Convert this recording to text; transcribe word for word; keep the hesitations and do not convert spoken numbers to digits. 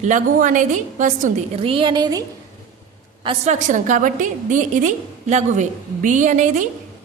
లఘువు అనేది వస్తుంది. రీ అనేది అస్వాక్షరం కాబట్టి ద ఇది లఘువే. బి అనేది.